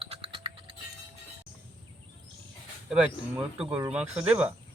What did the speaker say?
এ ভাই, তুমি একটু গরুর মাংস দেবা?